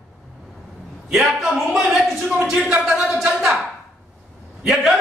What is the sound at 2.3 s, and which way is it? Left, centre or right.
Speech, right.